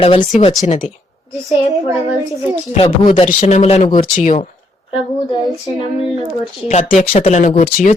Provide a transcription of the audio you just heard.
పడవలసి వచ్చినది. ప్రభువు దర్శనములను గూర్చియు, ప్రభు దర్శనములను గూర్చి, ప్రత్యక్షతలను గూర్చియు.